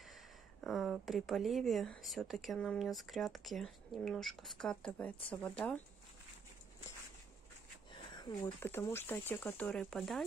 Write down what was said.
При поливе все-таки она у меня с грядки немножко скатывается вода. Вот, потому что те, которые подальше,